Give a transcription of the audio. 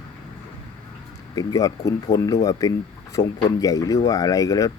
เป็นยอดขุนพลหรือว่าเป็นทรงพลใหญ่หรือว่าอะไรก็แล้ว